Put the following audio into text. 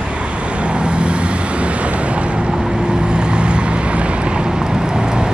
(no speech)